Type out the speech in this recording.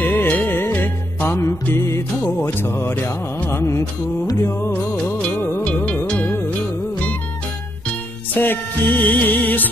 밤비도 저량구려. 새끼.